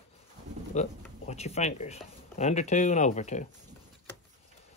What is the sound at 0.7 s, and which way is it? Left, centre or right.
Speech, centre.